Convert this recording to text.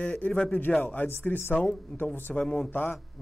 Ele vai pedir a descrição, então você vai montar.